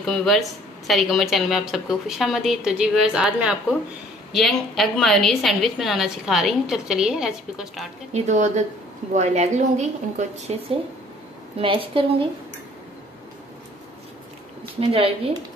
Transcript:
Viewers, सारी कमर channel में आप सबको खुशामदीद। तो जी व्यूअर्स, आज मैं आपको young egg mayonnaise sandwich बनाना सिखा रही हूँ। चलिए रेसिपी को स्टार्ट करें। ये 2 अदद बॉयल एग लूँगी, इनको अच्छे से मैश करूँगी। इसमें जाएगी।